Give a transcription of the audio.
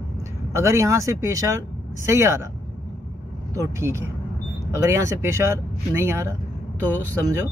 अगर यहाँ से प्रेशर सही आ रहा तो ठीक है, अगर यहाँ से प्रेशर नहीं आ रहा तो समझो।